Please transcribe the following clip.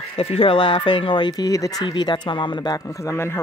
If you hear laughing or if you hear the TV, that's my mom in the background because I'm in her